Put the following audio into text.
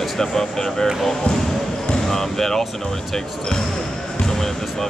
Step up, that are very vocal, that also know what it takes to win at this level.